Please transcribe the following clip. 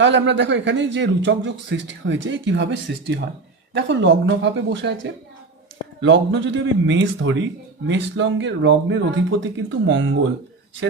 তাহলে আমরা দেখো এখানে যে রুচক যোগ সৃষ্টি হয়েছে কিভাবে সৃষ্টি হয়। দেখো লগ্নভাবে বসে আছে। লগ্ন যদি আমি মেষ ধরি, মেষ লগ্নের অধিপতি কিন্তু মঙ্গল, সে